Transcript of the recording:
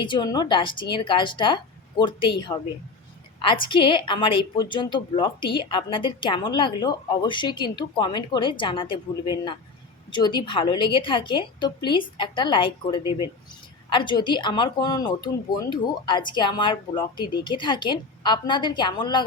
এই জন্য ডাস্টিংয়ের কাজটা করতেই হবে। আজকে আমার এই পর্যন্ত ব্লগটি আপনাদের কেমন লাগলো অবশ্যই কিন্তু কমেন্ট করে জানাতে ভুলবেন না। যদি ভালো লেগে থাকে তো প্লিজ একটা লাইক করে দেবেন। আর যদি আমার কোনো নতুন বন্ধু আজকে আমার ব্লগটি দেখে থাকেন, আপনাদের কেমন লাগলো?